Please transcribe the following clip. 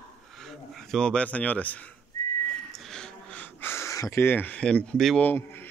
Aquí vamos a ver, señores. Aquí en vivo.